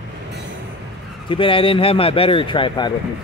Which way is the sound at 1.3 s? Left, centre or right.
Left.